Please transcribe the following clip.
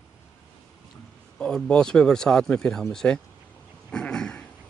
और मौसम बरसात में फिर हम इसे।